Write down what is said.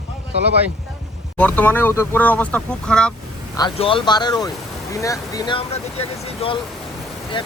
চলো ভাই। বর্তমানে উদয়পুরের অবস্থা খুব খারাপ, আর জল বাড়ে রই। দিনে দিনে আমরা দেখিয়ে গেছি জল।